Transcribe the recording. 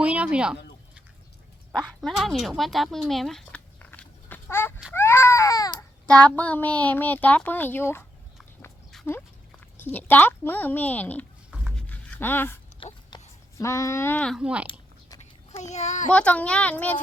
อุ้ยเนาะพี่น้อง ไป มาทางนี้ลูก มาจับมือแม่มา จับมือแม่ แม่จับมืออยู่ หึ จับมือแม่นี่ มา มา ห่วย บ่ต้องย้าน แม่ส